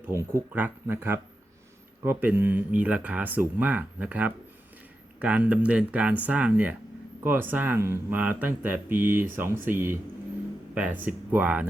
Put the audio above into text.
ผงคุกรักนะครับ ก็เป็นมีราคาสูงมากนะครับ การดำเนินการสร้างเนี่ยก็สร้างมาตั้งแต่ปี 2480 กว่า